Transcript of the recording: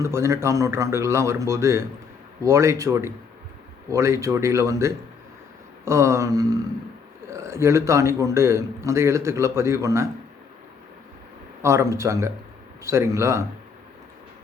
18ஆம் நூற்றாண்டுகள்லாம் வரும்போது ஓலைச்சுவடியில் வந்து எழுத்தாணி கொண்டு அந்த எழுத்துக்களை பதிவு பண்ண ஆரம்பித்தாங்க. சரிங்களா?